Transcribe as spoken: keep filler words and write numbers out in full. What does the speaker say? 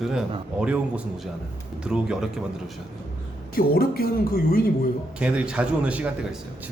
들은 어려운 곳은 오지 않아요. 들어오기 어렵게 만들어 주셔야 돼요. 이렇게 어렵게 하는 그 요인이 뭐예요? 걔네들이 자주 오는 시간대가 있어요.